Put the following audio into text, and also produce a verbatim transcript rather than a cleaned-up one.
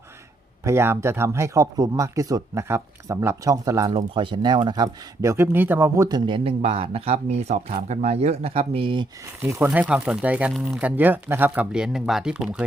พยายามจะทำให้ครอบคลุมมากที่สุดนะครับสำหรับช่องสลานลมคอย Channel นะครับเดี๋ยวคลิปนี้จะมาพูดถึงเหรียญหนึ่งบาทนะครับมีสอบถามกันมาเยอะนะครับมีมีคนให้ความสนใจกันกันเยอะนะครับกับเหรียญหนึ่งบาทที่ผมเคย